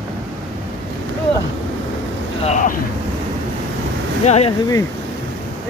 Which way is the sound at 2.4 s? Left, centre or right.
Left.